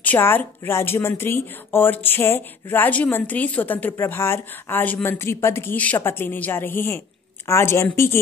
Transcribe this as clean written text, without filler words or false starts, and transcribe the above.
4 राज्य मंत्री और 6 राज्य मंत्री स्वतंत्र प्रभार आज मंत्री पद की शपथ लेने जा रहे हैं। आज एमपी के।